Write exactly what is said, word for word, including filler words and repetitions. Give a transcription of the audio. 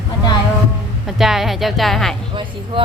มาจ่าย มาจ่ายให้เจ้าจ่ายให้ ว่าสิทั่ว